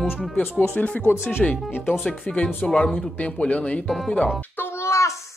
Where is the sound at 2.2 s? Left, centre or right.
Left.